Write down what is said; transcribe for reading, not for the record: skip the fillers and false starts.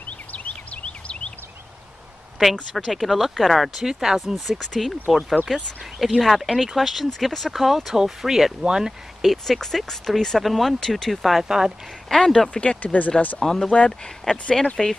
Thanks for taking a look at our 2016 Ford Focus. If you have any questions, give us a call toll free at 1-866-371-2255. And don't forget to visit us on the web at